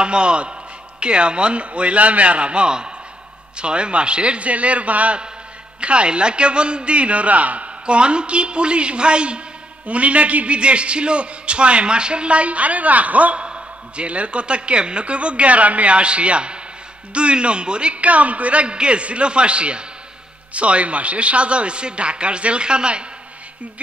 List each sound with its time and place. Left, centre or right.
0.0 s a man's voice: right
5.8 s a man's voice: right
9.8 s a man's voice: right
13.4 s a man's voice: right
18.0 s a man's voice: right